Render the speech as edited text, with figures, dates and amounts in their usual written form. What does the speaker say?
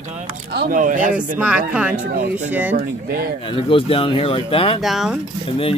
No, it hasn't been a There's my Burning Man at all. It's been a contribution. Burning Bear. And it goes down here like that. Down. And then.